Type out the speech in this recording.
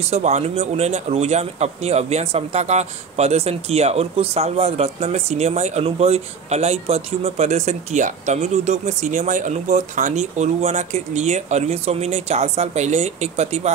1992 में उन्होंने रोजा में अपनी अभियान क्षमता का प्रदर्शन किया और कुछ साल बाद रत्नम में सिनेमाई अनुभव अलाई पथियू में प्रदर्शन किया। तमिल उद्योग में सिनेमाई अनुभव थानी ओरुवना के लिए अरविंद स्वामी ने 4 साल पहले एक प्रतिभा।